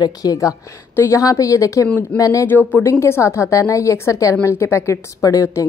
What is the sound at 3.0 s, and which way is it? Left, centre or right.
A woman's voice, left.